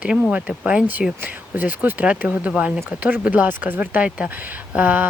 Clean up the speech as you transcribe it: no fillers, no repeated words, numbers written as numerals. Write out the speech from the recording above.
Отримувати пенсію у зв'язку з втратою годувальника. Тож, будь ласка, звертайте.